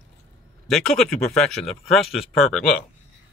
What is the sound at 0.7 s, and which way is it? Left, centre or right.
Speech, centre.